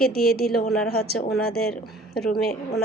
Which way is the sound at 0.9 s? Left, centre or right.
Left.